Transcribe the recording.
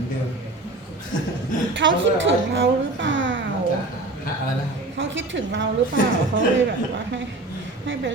เดิม เขาคิดถึงเราหรือเปล่า จะหาอะไรนะ เขาคิดถึงเราหรือเปล่าเขาเลยแบบว่าให้ไป